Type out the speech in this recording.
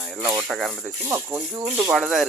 எல்லாம் ஒட்டக்காரன்றது சும்மா கொஞ்சோண்டு பால் தான்.